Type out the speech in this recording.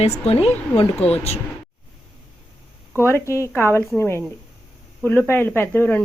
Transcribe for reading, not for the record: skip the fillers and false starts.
వేసుకొని వండుకోవచ్చు. కూరకి కావాల్సినవి అండి: ఉల్లిపాయలు పెద్దవి 2.